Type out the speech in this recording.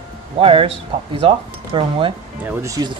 Wires, pop these off, throw them away. Yeah, we'll just use the